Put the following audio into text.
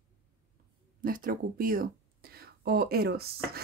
Nuestro Cupido o Eros.